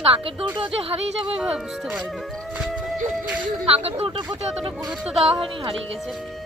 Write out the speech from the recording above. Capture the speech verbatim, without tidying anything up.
নাকের দুলটাও যে হারিয়ে যাবে এভাবে বুঝতে পারিনি। নাকের দুলটার প্রতি অতটা গুরুত্ব দেওয়া হয়নি, হারিয়ে গেছে।